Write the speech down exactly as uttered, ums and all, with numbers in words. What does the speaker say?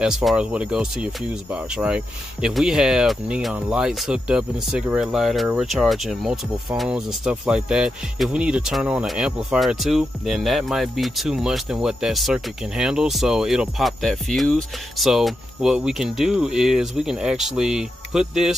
As far as what it goes to your fuse box, right? If we have neon lights hooked up in the cigarette lighter, we're charging multiple phones and stuff like that. If we need to turn on an amplifier too, then that might be too much than what that circuit can handle, so it'll pop that fuse. So what we can do is we can actually put this